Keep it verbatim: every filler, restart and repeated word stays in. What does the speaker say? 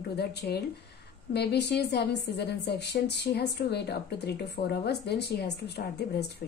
To the child. Maybe she is having cesarean section, she has to wait up to three to four hours, then she has to start the breastfeeding.